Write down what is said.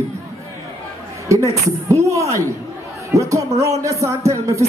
The next boy will come round this and tell me if